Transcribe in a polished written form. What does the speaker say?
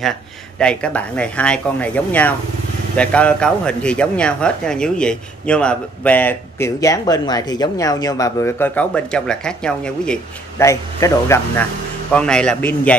Ha. Đây các bạn này, hai con này giống nhau, về cơ cấu hình thì giống nhau hết nha quý vị, nhưng mà về kiểu dáng bên ngoài thì giống nhau, nhưng mà về cơ cấu bên trong là khác nhau nha quý vị. Đây cái độ gầm nè, con này là pin dày.